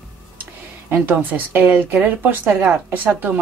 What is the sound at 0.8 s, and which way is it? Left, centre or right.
A woman's voice, right.